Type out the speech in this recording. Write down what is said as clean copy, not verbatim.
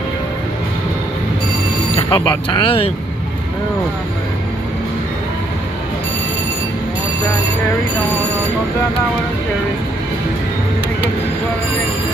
About time. Oh. No, Cherry, no, no, no, no, Cherry.